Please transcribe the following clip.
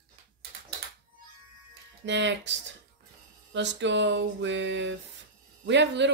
Next, let's go with, we have little.